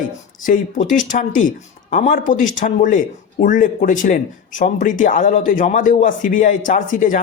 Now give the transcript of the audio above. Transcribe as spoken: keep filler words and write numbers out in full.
সেই প্রতিষ্ঠানটি আমার প্রতিষ্ঠান বলে উল্লেখ করেছিলেন। সম্প্রতি আদালতে জমা দেওয়া সিবিআই চার্জশিটে।